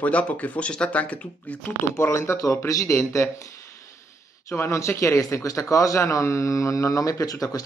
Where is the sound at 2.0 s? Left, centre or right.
Left.